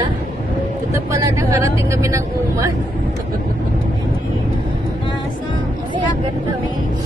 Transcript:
Ito pala, nakarating kami ng Oman. Nasa Ay, ang ganda. Kami.